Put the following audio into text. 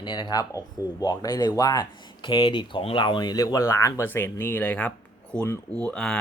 เนี่ยนะครับโอ้โหบอกได้เลยว่าเครดิตของเราเนี่ยเรียกว่า1,000,000%นี่เลยครับคุณอู